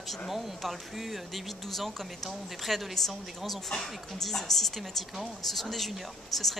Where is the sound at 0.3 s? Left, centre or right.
Centre.